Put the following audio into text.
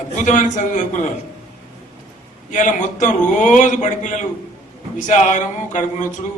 అద్భుతమైన చదువు చదువుకునే వాళ్ళు. ఇలా మొత్తం రోజు బడి పిల్లలు విషాహారము, కడుపు నొచ్చుడు.